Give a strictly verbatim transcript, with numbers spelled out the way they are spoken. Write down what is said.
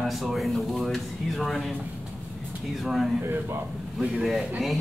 Dinosaur in the woods. He's running. He's running. Head bopping. Look at that. And